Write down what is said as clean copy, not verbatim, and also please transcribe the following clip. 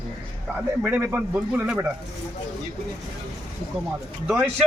कांदे मिळे पण बुलबुल आहे ना बेटा. 200.